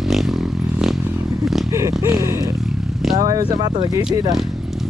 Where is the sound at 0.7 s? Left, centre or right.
Centre.